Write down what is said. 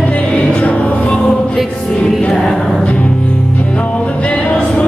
They drove old Dixie down, and all the bells were.